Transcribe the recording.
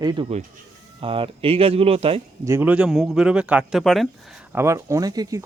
এইটুকুই। আর এই গাছগুলো তাই, যেগুলো যে মুখ বেরোবে কাটতে পারেন। আবার অনেকে কি